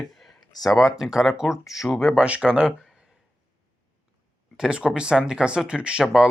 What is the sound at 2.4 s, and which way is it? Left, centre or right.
Speech, right.